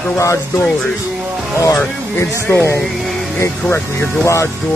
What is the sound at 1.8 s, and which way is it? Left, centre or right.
Speech, left.